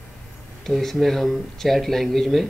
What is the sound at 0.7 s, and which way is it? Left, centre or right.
Speech, centre.